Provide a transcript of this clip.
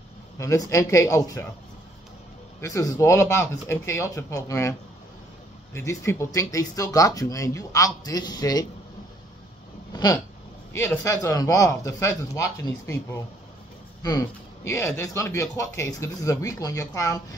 From this MKUltra. This is all about this MKUltra program. That these people think they still got you and you out this shit. Huh. Yeah, the feds are involved. The feds is watching these people. Yeah, there's going to be a court case because this is a RICO on your crime.